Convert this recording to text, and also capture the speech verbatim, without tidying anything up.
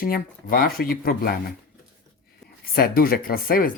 Вашої проблеми. Все дуже красиве.